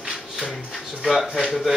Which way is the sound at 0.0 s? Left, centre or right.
Centre.